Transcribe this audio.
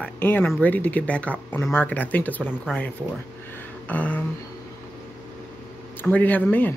And I'm ready to get back out on the market. I think that's what I'm crying for. I'm ready to have a man.